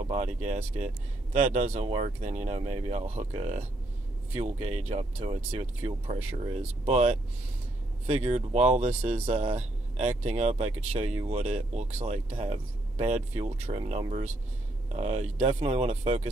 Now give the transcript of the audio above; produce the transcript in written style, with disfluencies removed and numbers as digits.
Body gasket. If that doesn't work, then, you know, maybe I'll hook a fuel gauge up to it, see what the fuel pressure is. But figured while this is acting up, I could show you what it looks like to have bad fuel trim numbers. You definitely want to focus